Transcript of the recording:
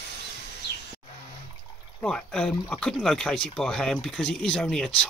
Right, I couldn't locate it by hand because it is only a